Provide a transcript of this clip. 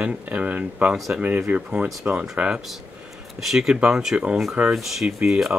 And bounce that many of your opponent's spell and traps. If she could bounce your own cards, she'd be a